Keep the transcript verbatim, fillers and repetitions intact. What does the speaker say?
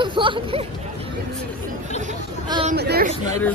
Vlogger. Um, there.